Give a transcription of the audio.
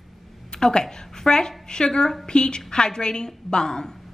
Okay, Fresh Sugar Peach Hydrating Balm.